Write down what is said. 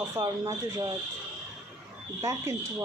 Of our Mother Earth back into